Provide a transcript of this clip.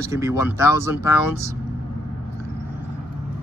Can be 1,000 pounds.